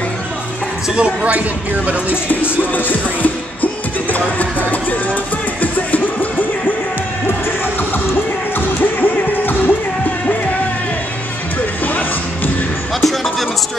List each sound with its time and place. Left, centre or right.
0.8 s speech: centre
2.2 s music: left
8.5 s music: left
11.8 s music: left
13.0 s music: centre